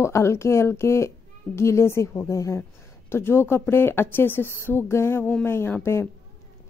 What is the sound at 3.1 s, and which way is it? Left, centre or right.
A woman's voice, left.